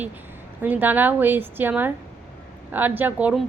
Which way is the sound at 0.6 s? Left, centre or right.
Centre.